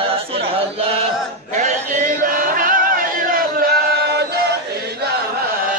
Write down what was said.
إلا الله، لا إله إلا الله، لا إله.